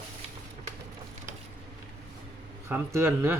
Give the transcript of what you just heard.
คำเตือนเนื้อ